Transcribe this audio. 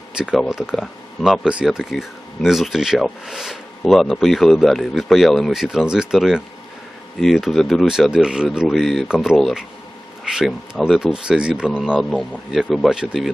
Цікава така напис, я таких не зустрічав. Ладно, поїхали далі. Відпаяли ми всі транзистори. І тут я дивлюся, де ж другий контролер шим. Але тут все зібрано на одному. Як ви бачите, він.